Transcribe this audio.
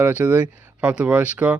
হচ্ছে যে প্রাপ্তবয়স্ক।